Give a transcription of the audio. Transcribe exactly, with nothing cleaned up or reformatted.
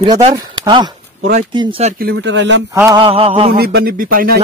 বিরাদার, হ্যাঁ, প্রায় তিন চার কিলোমিটার আইলাম, হ্যাঁ হ্যাঁ হ্যাঁ, কোনো নিব্বা নিব্বি পাই নাই।